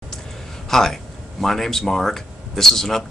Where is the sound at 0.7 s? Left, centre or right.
Centre.